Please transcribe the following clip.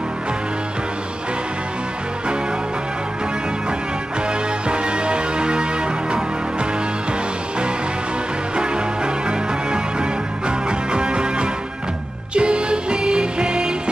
Duplicating.